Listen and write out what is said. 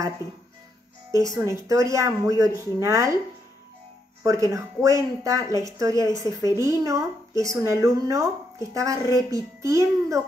Es una historia muy original porque nos cuenta la historia de Ceferino, que es un alumno que estaba repitiendo